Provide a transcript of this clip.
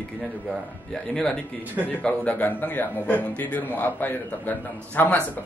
Dikinya juga ya inilah Diki. Jadi kalau udah ganteng ya mau bangun tidur mau apa ya tetap ganteng. Sama seperti.